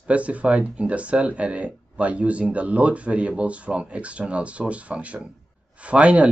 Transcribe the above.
Specified in the cell array by using the load variables from external source function. Finally,